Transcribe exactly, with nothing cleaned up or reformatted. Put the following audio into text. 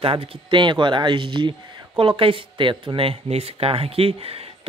Que tenha coragem de colocar esse teto, né, nesse carro aqui.